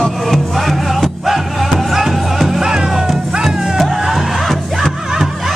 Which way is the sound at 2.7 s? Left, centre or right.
Centre.